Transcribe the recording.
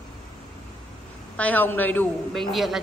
Tay hồng đầy đủ, bình điện là.